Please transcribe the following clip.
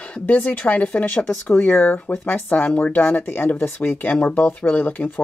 Busy trying to finish up the school year with my son. We're done at the end of this week, and we're both really looking forward.